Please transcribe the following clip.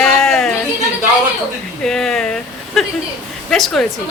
হ্যাঁ, বেশ করেছি।